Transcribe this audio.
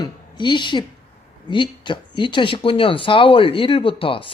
2019년 4월 1일부터.